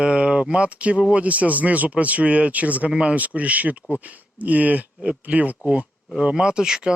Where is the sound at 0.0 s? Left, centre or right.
Centre.